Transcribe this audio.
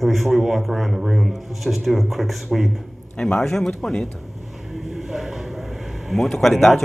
And before we walk around the room, let's just do a quick sweep. A imagem é muito bonita. Muita qualidade.